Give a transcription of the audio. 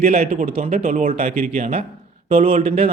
സീരിയലായിട്ട് കൊടുത്തുകൊണ്ട് 12 വോൾട്ട് ആക്കിയിരിക്കുകയാണ്. 12 വോൾട്ടിന്റെ.